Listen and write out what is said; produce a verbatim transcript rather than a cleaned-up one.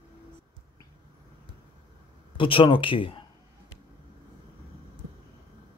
붙여넣기.